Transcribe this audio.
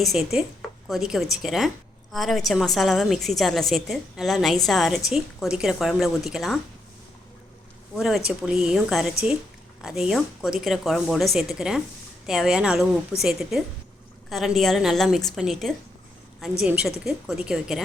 சேர்த்து கொதிக்க வச்சுக்கிறேன். ஆற வச்ச மசாலாவை மிக்சி ஜாரில் சேர்த்து நல்லா நைஸாக அரைச்சி கொதிக்கிற குழம்புல ஊற்றிக்கலாம். ஊற வச்ச புளியையும் கரைச்சி அதையும் கொதிக்கிற குழம்போடு சேர்த்துக்கிறேன். தேவையான அளவு உப்பு சேர்த்துட்டு கரண்டியால் நல்லா மிக்ஸ் பண்ணிவிட்டு 5 நிமிஷத்துக்கு கொதிக்க வைக்கிறேன்.